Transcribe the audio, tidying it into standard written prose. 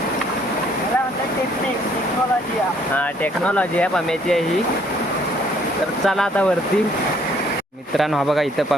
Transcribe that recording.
Technology. हा, technology आहे पम्याची आहे ही. तर चला आता वरती. मित्रांनो, हा बघा इथं.